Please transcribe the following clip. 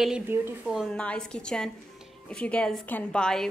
Really beautiful, nice kitchen. If you guys can buy